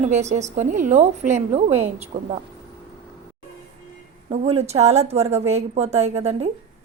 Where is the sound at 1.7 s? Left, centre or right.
Centre.